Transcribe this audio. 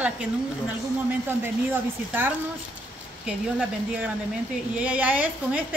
Las que en algún momento han venido a visitarnos, que Dios las bendiga grandemente. Y ella ya es con este.